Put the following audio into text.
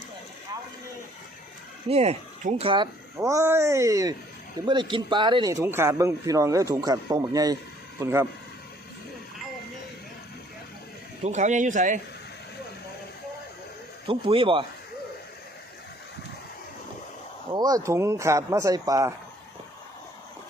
นี่ถุงขาดโอ้ยจะไม่ได้กินปลาได้นี่ถุงขาดเบิ่งพี่น้องเอ้ยถุงขาดปองบักใหญ่พุ่นครับ ถุงขาวใหญ่อยู่ไส ถุงปุ๋ยบ่ โอ้ยถุงขาดมาใส่ปลา